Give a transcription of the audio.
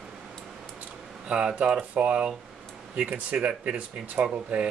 Data file, you can see that bit has been toggled there.